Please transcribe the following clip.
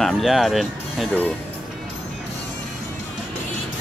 นามหญ้าเลยให้ดู